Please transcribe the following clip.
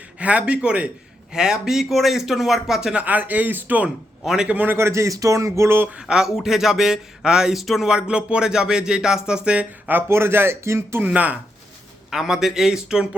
Heavy করে stone work পাচ্ছে না। আর এই স্টোন অনেকে মনে করে যে স্টোনগুলো উঠে যাবে, স্টোন ওয়ার্কগুলো পড়ে যাবে, যে এটা আস্তে আস্তে পড়ে যায়, কিন্তু না, আমাদের এই স্টোন।